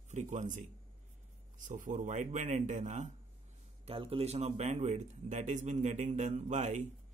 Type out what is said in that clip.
Frequency. So for wideband antenna, calculation of bandwidth that is been getting done by